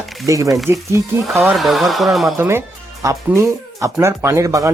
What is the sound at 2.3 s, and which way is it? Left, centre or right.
Speech, right.